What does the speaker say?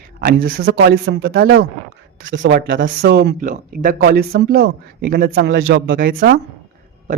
आणि जसं जसं कॉलेज संपत आलं तसं तसं वाटलं आता संपलं. एकदा कॉलेज संपलं, एखादा चांगला जॉब बघायचा.